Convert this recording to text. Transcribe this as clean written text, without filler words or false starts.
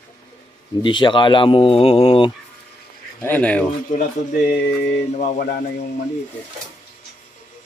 Hindi siya kala mo. Ayan eh. Yung tulatod eh, nawawala na yung maliit eh.